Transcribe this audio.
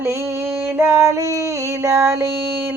Leela Leela.